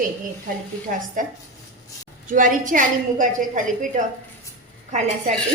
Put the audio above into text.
हे थालीपीठ असतात. ज्वारीचे आणि मुगाचे थालीपीठ खाण्यासाठी.